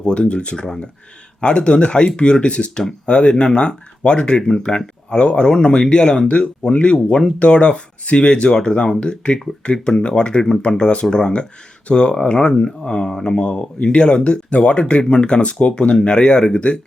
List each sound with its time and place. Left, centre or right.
0.0 s speech: left
11.9 s speech: left
13.5 s speech: left
13.8 s speech: left